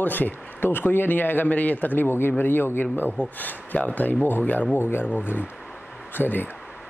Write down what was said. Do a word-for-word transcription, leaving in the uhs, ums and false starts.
से, तो उसको ये नहीं आएगा मेरे ये तकलीफ होगी, मेरे ये होगी, हो क्या बताएं, वो हो गया, वो हो गया, वो हो गया, सही रहेगा।